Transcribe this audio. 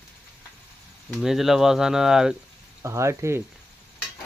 মেজলা বসানো আর হয় ঠিক।